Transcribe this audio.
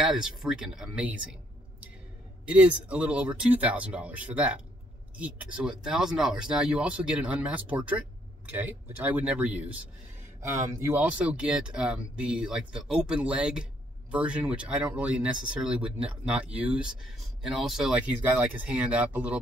That is freaking amazing. It is a little over $2,000 for that. Eek. So $1,000. Now you also get an unmasked portrait, okay, which I would never use. You also get the open leg version, which I don't really necessarily would not use. And also, like, he's got like his hand up a little.